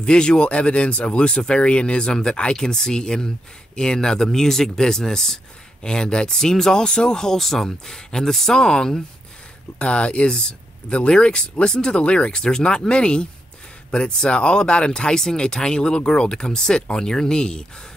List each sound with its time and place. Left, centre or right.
0.0 s speech: centre